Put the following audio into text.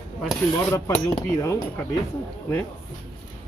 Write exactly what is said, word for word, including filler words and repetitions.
Vai-se embora, dá pra fazer um pirão com a cabeça, né?